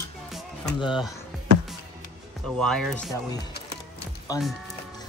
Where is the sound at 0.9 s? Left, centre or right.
Centre.